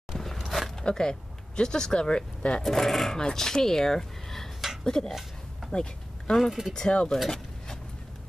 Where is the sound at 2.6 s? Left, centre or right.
Centre.